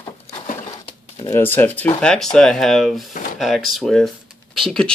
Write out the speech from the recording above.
And it does have two packs. I have packs with Pikachu.